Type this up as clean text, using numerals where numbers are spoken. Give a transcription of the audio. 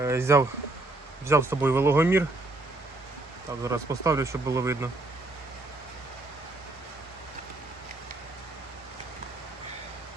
Взяв з собою вологомір. Так, зараз поставлю, щоб було видно.